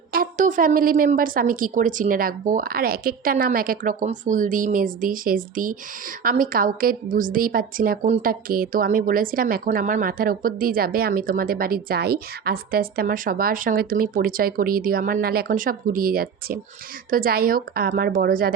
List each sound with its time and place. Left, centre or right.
0.1 s a woman's voice: right